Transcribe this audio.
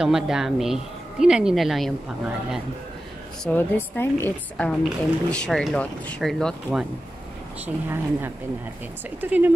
Madami. Tingnan nyo na lang yung pangalan. So, this time it's MV Charlotte. Charlotte 1. Siya yung hahanapin natin. So, ito rin naman.